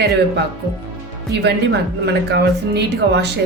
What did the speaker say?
కరివేపాకు. ఇవన్నీ మనకు కావాల్సిన నీట్గా వాష్.